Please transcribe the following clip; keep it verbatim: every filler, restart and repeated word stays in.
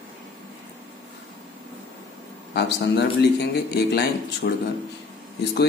आप संदर्भ लिखेंगे एक लाइन छोड़कर। इसको।